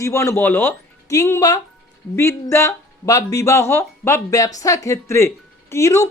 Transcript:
জীবন বলো কিংবা বিদ্যা বা বিবাহ বা ব্যবসা ক্ষেত্রে কিরূপ।